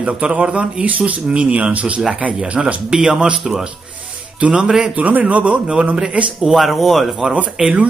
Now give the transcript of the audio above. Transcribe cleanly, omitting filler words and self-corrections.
El Dr. Gordon y sus minions, sus lacayos, ¿no? Los biomonstruos. Tu nombre nuevo nombre es Warwolf. Warwolf, el